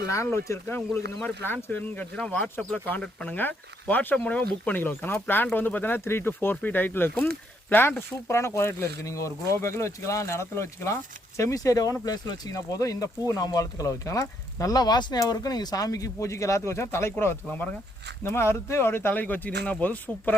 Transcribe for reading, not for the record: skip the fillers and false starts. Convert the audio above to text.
லேண்டில் வச்சிருக்கேன். உங்களுக்கு இந்த மாதிரி பிளான்ஸ் வேணும்னு கிடச்சுன்னா வாட்ஸ்அப்பில் கான்டாக்ட் பண்ணுங்கள். வாட்ஸ்அப் மூலியமாக புக் பண்ணிக்கலாம். ஓகேனா? பிளான்ட் வந்து பார்த்தீங்கன்னா 3 to 4 feet ஹைட்டில் இருக்கும். பிளான்ட் சூப்பரான குவாலிட்டியில் இருக்குது. நீங்கள் ஒரு க்ரோ பேக்கில் வச்சுக்கலாம், நிலத்துல வச்சுக்கலாம், செமி ஷேடான பிளேஸில் வச்சிங்கன்னா போதும். இந்த பூ நாம் வளர்த்துக்கலாம். ஓகேங்களா? நல்லா வாசனையாகவும் இருக்கும். நீங்கள் சாமிக்கு பூஜைக்கு எல்லாத்துக்கும் வச்சா தலை கூட வச்சுக்கலாம். பாருங்க, இந்த மாதிரி அறுத்து அப்படியே தலைக்கு வச்சுக்கிட்டீங்கன்னா போதும், சூப்பராக.